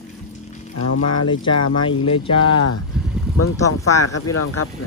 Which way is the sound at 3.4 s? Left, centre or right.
Left.